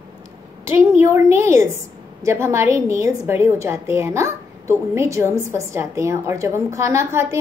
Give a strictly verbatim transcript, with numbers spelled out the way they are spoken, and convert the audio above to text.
Trim your nails. जब हमारे nails बड़े हो जाते हैं ना, तो उनमें जर्म्स फंस जाते हैं और जब हम खाना खाते हैं।